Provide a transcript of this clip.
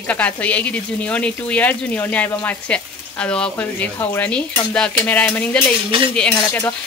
ꯀꯀꯥ ꯊꯣꯛꯏ, ꯑꯩꯒꯤꯗꯤ ꯖꯨꯅꯤꯌꯔꯅꯤ, 2 ꯌꯔ ꯖꯨꯅꯤꯌꯔꯅꯤ ꯍꯥꯏꯕ ꯃꯥꯁꯦ꯫ ꯑꯗꯣ ꯑꯩꯈꯣꯏ ꯍꯧꯖꯤꯛ ꯍꯧꯔꯅꯤ꯫ ꯁꯣꯝꯗ ꯀꯦꯃꯦꯔꯥ ꯃꯅꯤꯡꯗ ꯂꯩꯔꯤ ꯃꯤꯁꯤꯡꯁꯦ ꯌꯦꯡꯍꯜꯂꯛꯀꯦ꯫ ꯑꯗꯣ꯫